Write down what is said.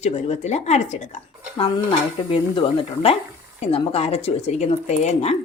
പരുവത്തിൽ അരച്ചെടുക്കാം. നന്നായിട്ട് വെന്ത് വന്നിട്ടുണ്ട്. ഇനി നമുക്ക് അരച്ച് വെച്ചിരിക്കുന്ന തേങ്ങ.